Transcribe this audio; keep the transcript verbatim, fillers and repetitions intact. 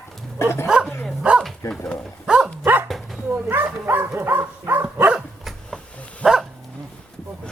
Good girl. Сонечки мої хороші.